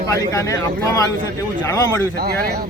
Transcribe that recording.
પાલિકાને આપવામાં આવ્યું છે તેવું જાણવા મળ્યું છે. ત્યારે.